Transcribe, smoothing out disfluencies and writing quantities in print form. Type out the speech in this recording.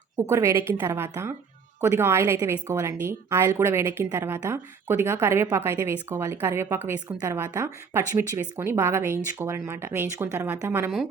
Cooker వేడెక్కిన తర్వాత కొద్దిగా ఆయిల్ అయితే వేసుకోవాలండి. ఆయిల్ కూడా వేడెక్కిన తర్వాత కొద్దిగా కరివేపాకు అయితే వేసుకోవాలి. కరివేపాకు వేసుకున్న తర్వాత పచ్చిమిర్చి వేసుకొని బాగా వేయించుకోవాలన్నమాట. వేయించుకున్న తర్వాత మనము